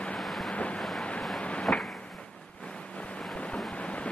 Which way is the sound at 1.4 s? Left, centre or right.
Left.